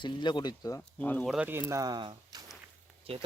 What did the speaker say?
ಇಲ್ಲೇ ಕೊಟ್ಟಿತ್ತು ಅದು ಹೊಡೆದಾಟಿಗೆ ಇನ್ನ. ಚೇತನ್.